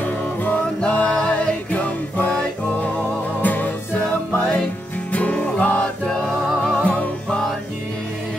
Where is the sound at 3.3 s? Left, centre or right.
Left.